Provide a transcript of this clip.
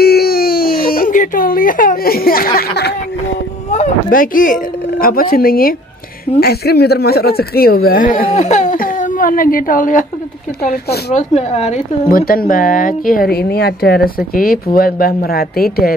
Gitu lihat. Mbak, iki apa jenenge? Es krim ya termasuk rezeki ya, Mbak. Mana gitu lihat, kita lihat terus Mbak Aris. Mboten, Mbak, iki hari ini ada rezeki buat Mbah Merati dari